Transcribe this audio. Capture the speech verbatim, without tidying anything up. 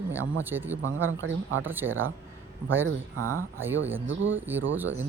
మీ అమ్మ చేతికి బంగారం కడియం ఆర్డర్ చేయరా? భైరవి: ఆ? అయ్యో ఎందుకు? ఈ రోజు.